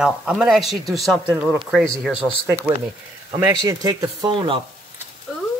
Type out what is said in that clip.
Now, I'm going to actually do something a little crazy here, so stick with me. I'm actually going to take the phone up. Ooh.